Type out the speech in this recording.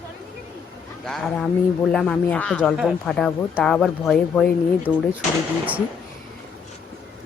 আর আমি বললাম আমি একটা জলবোম ফাটাবো, তা আবার ভয়ে ভয়ে নিয়ে দৌড়ে ছুড়ে দিয়েছি।